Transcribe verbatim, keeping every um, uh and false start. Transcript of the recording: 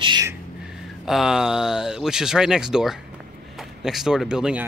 Uh, which is right next door, next door to Building I.